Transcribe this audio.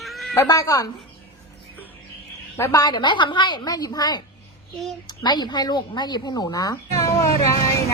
Bye bye ก่อน bye bye เดี๋ยวแม่ทำให้ แม่หยิบให้ แม่หยิบให้ลูก แม่หยิบให้หนูนะ เอาอะไร